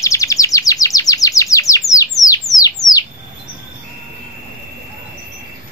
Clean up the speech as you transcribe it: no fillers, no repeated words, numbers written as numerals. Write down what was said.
(no speech)